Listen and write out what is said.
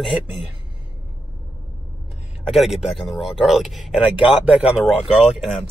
It hit me. I got to get back on the raw garlic. And I got back on the raw garlic, and I'm